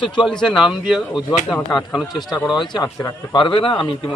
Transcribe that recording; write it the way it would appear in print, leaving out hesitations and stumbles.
144-এর নাম দিয়ে অজুহাতে আমাকে আটকানোর চেষ্টা করা হয়েছে, আটকে রাখতে পারবে না। আমি ইতিমধ্যে।